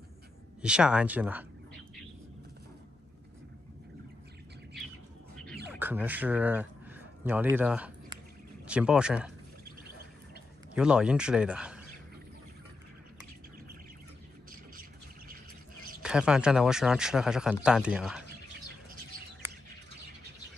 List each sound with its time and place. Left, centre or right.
0.6 s speech: centre
5.7 s a sound: centre
8.6 s speech: centre
10.7 s speech: centre
14.5 s bird: right
16.0 s speech: centre